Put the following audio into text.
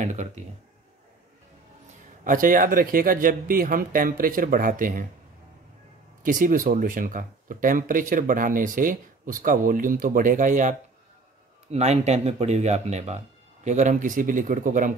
करती है। अच्छा, याद रखिएगा जब भी हम टेम्परेचर बढ़ाते हैं किसी भी सॉल्यूशन का, तो टेम्परेचर बढ़ाने से उसका वॉल्यूम तो बढ़ेगा ही। आप 9-10 में पढ़ी होगी आपने बात कि अगर हम किसी भी लिक्विड को गर्म